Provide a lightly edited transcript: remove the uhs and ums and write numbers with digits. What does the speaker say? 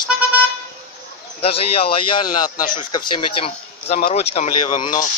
Даже я лояльно отношусь ко всем этим заморочкам левым, но